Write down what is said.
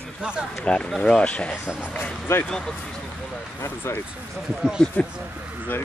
Хорошая собака. Заяц. Заяц. Заяц.